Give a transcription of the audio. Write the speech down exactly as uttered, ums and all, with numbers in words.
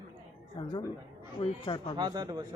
একজন ওই চার পাঁচ বছর।